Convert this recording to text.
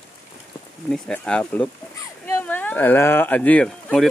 Ini saya peluk. Nggak mau. Halo, anjir. Mau di.